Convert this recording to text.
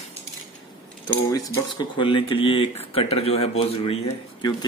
तो इस बॉक्स को खोलने के लिए एक कटर जो है बहुत ज़रूरी है, क्योंकि।